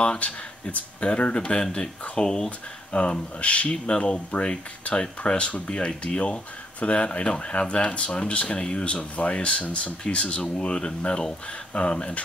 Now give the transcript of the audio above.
Hot. It's better to bend it cold. A sheet metal brake type press would be ideal for that. I don't have that, so I'm just going to use a vise and some pieces of wood and metal and